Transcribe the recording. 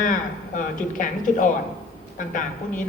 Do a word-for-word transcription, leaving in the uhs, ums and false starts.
เอ่อจุดแข็งจุดอ่อนต่างๆ พวกนี้